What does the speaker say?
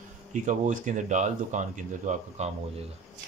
ठीक है, वो इसके अंदर डाल दो कान के अंदर तो आपका काम हो जाएगा।